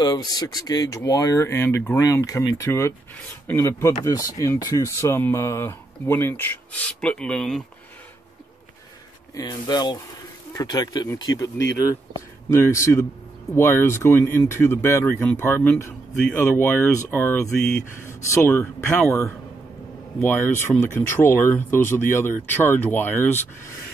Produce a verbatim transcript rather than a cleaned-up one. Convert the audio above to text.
Of six gauge wire and a ground coming to it. I'm going to put this into some uh, one inch split loom, and that'll protect it and keep it neater. There you see the wires going into the battery compartment. The other wires are the solar power wires from the controller. Those are the other charge wires.